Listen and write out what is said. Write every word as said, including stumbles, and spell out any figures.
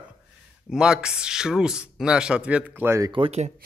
Макс Шрус, наш ответ Клаве Коке.